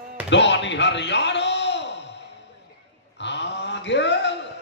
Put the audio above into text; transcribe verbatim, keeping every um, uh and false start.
Doni Haryono. Agil.